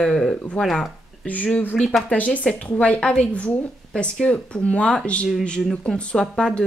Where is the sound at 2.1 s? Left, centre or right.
Left.